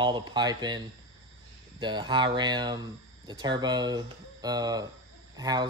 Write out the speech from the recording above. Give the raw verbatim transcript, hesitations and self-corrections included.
All the piping, the high ram, the turbo uh, housing.